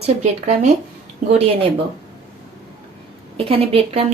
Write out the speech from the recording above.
Bread ক্রামে গড়িয়ে নেব। এখানে ব্রেড ক্রাম।